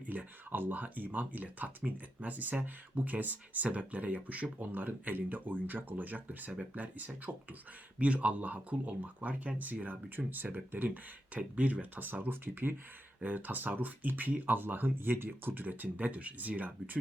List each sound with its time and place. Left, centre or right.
0.1 s speech: right
10.8 s speech: right
13.2 s speech: right